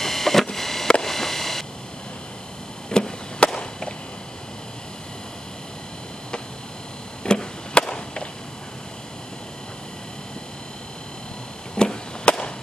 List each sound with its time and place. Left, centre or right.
0.0 s a sound: centre
2.9 s chop: centre
7.2 s chop: centre
11.7 s chop: centre